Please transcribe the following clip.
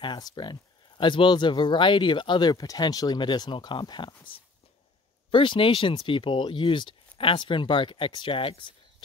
Aspirin, as well as a variety of other potentially medicinal compounds. First Nations people used aspirin bark extracts.